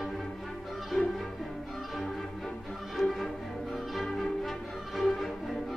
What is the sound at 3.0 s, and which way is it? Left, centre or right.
Music, centre.